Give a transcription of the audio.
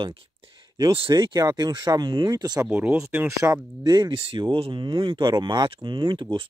Eu sei que ela tem um chá muito saboroso, tem um chá delicioso, muito aromático, muito gostoso.